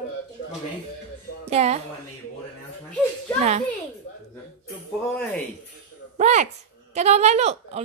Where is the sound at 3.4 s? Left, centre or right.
Right.